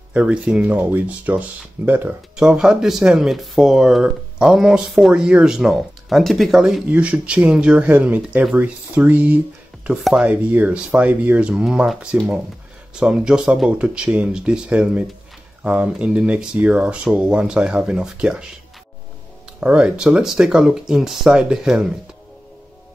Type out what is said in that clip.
Everything now is just better. So I've had this helmet for almost 4 years now, and typically you should change your helmet every 3 to 5 years, 5 years maximum. So I'm just about to change this helmet in the next year or so once I have enough cash. Alright, so let's take a look inside the helmet.